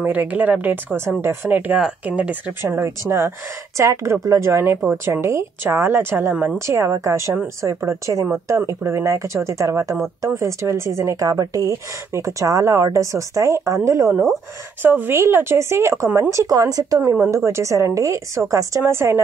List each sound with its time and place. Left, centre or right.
0.0 s a woman's voice: right
2.0 s a woman's voice: centre
2.6 s speech: right
4.9 s a woman's voice: right
11.0 s speech: right
14.8 s a woman's voice: right
17.3 s a woman's voice: right